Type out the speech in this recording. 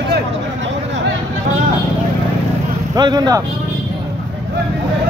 Oi, Sunda.